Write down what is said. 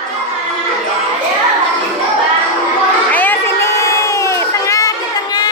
Ayo sini, tengah, di tengah.